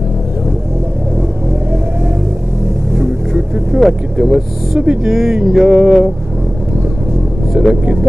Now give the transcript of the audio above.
Aqui tem uma subidinha. Será que dá?